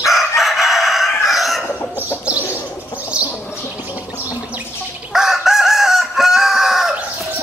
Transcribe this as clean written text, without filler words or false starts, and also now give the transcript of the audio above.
(no speech)